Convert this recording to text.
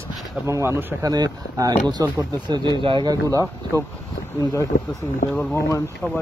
এবং মানুষ এখানে গোসল করতেছে, যে জায়গাগুলো খুব এনজয় করতেছে, এনজয়েবল মোমেন্ট সবাই।